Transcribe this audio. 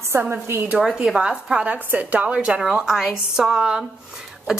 Some of the Dorothy of Oz products at Dollar General. I saw a